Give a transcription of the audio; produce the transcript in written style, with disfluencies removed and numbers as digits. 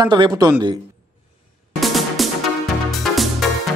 రేపుతోంది.